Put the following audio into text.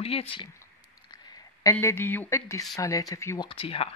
اليتيم الذي يؤدي الصلاة في وقتها.